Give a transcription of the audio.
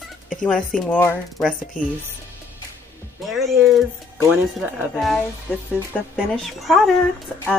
If you want to see more recipes. There it is, going into the oven. Guys, this is the finished product.